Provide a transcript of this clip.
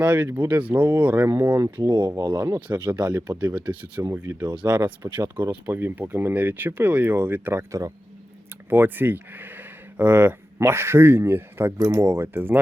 Навіть буде знову ремонт ловола. Ну, це вже далі подивитись у цьому відео. Зараз спочатку розповім, поки ми не відчепили його від трактора, по цій машині, так би мовити.